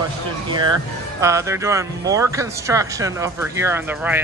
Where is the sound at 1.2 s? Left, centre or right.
Centre.